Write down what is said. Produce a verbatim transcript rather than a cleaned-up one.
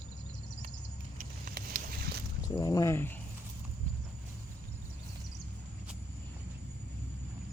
สวยมาก